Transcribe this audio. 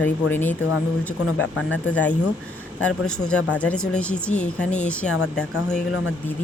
শাড়ি পরে নেই। তো আমি বলছি কোনো ব্যাপার না। তো যাই হোক, তারপরে সোজা বাজারে চলে এসেছি। এখানে এসে আবার দেখা হয়ে গেলো আমার দিদি।